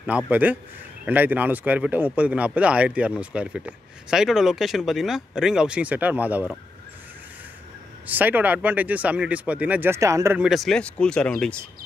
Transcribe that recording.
40, 2400 square feet, 30க்கு 40, 1200 square feet. சைட்டோட location பார்த்தீங்கன்னா ring housing sector, Madhavaram. சைட்டோட advantages, amenities பார்த்தீங்கன்னா just 100 மீட்டர்ஸ்லேயே school surroundings.